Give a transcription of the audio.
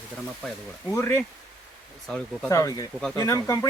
ಸಿದ್ದರಾಮಪ್ಪ ಯದಗೂಡ. ಊರ್ರಿ? ಸಾವಳಿ ಗೋಕಾಕ್. ಸಾವಳಗಿರಿ. ಗೋಕಾಕ್. ಈ ನಮ್ಮ ಕಂಪನಿ.